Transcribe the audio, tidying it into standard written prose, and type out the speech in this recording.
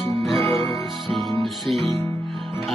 Never seem to see.